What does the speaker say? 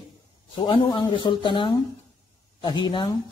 So ano ang resulta ng tahi ng